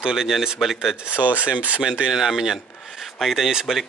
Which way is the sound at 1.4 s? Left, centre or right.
Right.